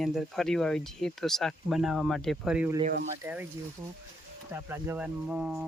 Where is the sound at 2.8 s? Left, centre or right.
Right.